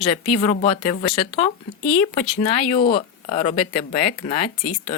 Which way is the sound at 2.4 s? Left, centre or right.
Centre.